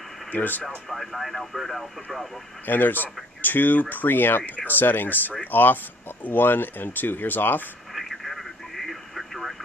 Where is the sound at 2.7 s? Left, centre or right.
Left.